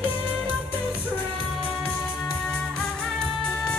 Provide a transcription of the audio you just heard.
Get off this ride.